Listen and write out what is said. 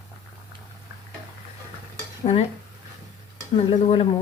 അങ്ങനെ നല്ലതുപോലെ.